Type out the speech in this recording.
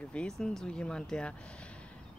Gewesen, so jemand, der